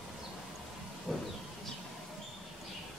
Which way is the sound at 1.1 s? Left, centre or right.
Centre.